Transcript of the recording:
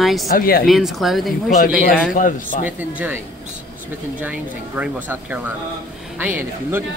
Nice Oh, yeah. men's clothing. Where should they go? Clothing spot. Smith and James. Smith and James in Greenville, South Carolina. And if you're looking